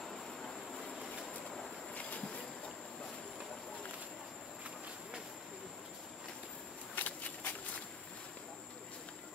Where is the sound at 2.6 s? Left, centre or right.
Centre.